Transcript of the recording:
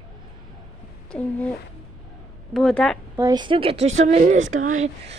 Dang it. But I still get to summon this guy.